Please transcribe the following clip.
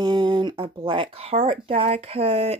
And a black heart die cut.